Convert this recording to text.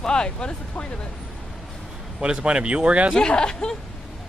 Why? What is the point of it? What is the point of you orgasm? Yeah.